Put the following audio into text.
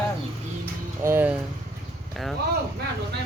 เออ เอา โอ้ มาโดด